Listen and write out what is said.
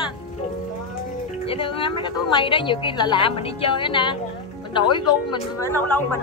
Dễ thương á, mấy cái túi mây đó nhiều khi lạ lạ mình đi chơi á nè, mình đổi gu mình phải lâu lâu mình.